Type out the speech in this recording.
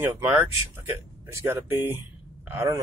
Of March. Look at, there's got to be, I don't know.